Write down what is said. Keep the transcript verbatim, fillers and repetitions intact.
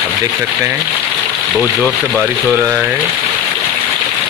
आप देख सकते हैं बहुत ज़ोर से बारिश हो रहा है।